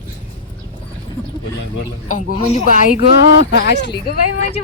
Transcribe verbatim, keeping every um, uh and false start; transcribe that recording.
अगो म्हणजे बाई ग, असली ग बाई माझी.